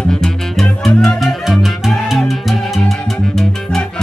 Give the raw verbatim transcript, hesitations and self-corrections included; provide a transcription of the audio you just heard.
Te borraré de mi mente.